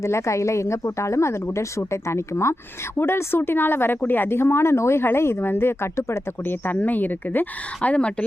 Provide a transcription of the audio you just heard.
இதில் கையில் எங்கே போட்டாலும் அதன் உடல் சூட்டை தணிக்குமா. உடல் சூட்டினால் வரக்கூடிய அதிகமான நோய்களை இது வந்து கட்டுப்படுத்தக்கூடிய தன்மை இருக்குது. அது மட்டும்.